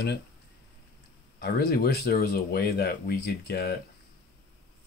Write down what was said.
Minute. I really wish there was a way that we could get.